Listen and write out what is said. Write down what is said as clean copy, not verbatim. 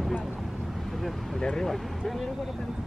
El de arriba.